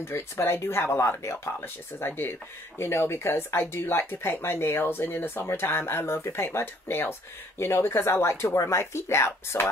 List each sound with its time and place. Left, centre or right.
0.1 s speech: left